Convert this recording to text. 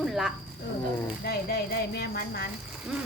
ละ เออได้ได้ได้แม่มันมัน